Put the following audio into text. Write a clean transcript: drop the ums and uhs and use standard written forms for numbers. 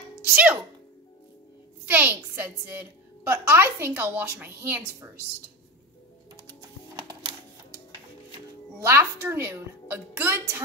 Chew! Thanks, said Sid, but I think I'll wash my hands first. Laughternoon, a good time.